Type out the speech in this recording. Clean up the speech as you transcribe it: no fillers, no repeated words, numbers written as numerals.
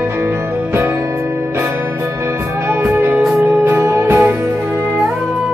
(no speech)